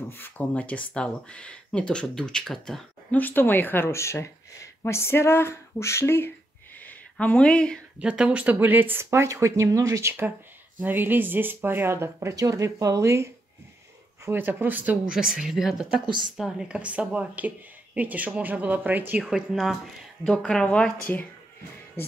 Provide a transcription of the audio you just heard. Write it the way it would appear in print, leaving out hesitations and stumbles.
В комнате стало. Не то, что дучка-то. Ну что, мои хорошие, мастера ушли. А мы для того, чтобы лечь спать, хоть немножечко навели здесь порядок. Протерли полы. Фу, это просто ужас, ребята. Так устали, как собаки. Видите, что можно было пройти хоть до кровати.